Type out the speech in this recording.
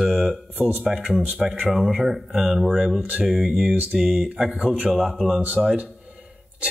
A full spectrum spectrometer, and we're able to use the agricultural app alongside.